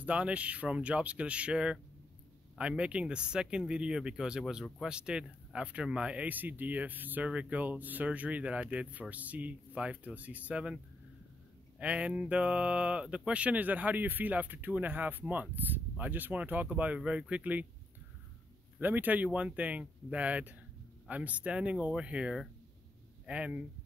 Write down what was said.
Danish from Job Skills Share. I'm making the second video because it was requested after my ACDF cervical surgery that I did for C5 till C7. And the question is that how do you feel after 2.5 months? I just want to talk about it very quickly. Let me tell you one thing, that I'm standing over here and